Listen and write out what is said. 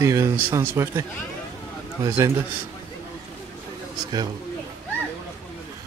Steven's son's birthday. Xander's. Let's go.